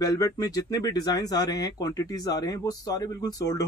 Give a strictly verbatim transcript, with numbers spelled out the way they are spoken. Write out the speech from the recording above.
Velvet में जितने भी डिजाइन आ रहे हैं, क्वांटिटीज आ रहे हैं, वो सारे बिल्कुल सोल्ड।